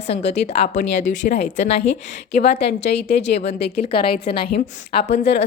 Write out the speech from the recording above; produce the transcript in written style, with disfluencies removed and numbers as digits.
संगतीत आपण या दिवशी राहायचं नाही किंवा त्यांच्या इथे जेवण देखील करायचं नाही. आपण जर